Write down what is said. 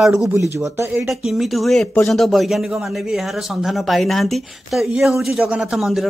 ଆଡ଼କୁ ବୁଲିଯିବ। ତ ଏଇଟା କେମିତି ହୁଏ, ଏପର୍ଯ୍ୟନ୍ତ ବୈଜ୍ଞାନିକ ମାନେ ବି ଏହାର ସନ୍ଧାନ ପାଇନାହାନ୍ତି। ତ ଇଏ ହେଉଛି ଜଗନ୍ନାଥ ମନ୍ଦିର।